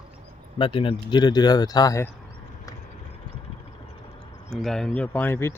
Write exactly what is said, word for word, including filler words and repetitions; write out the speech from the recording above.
બાકીના ધીરે ધીરે હવે થાહે. ગાય જો પાણી પીતી.